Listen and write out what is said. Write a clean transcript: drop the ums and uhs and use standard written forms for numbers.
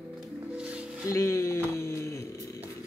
Les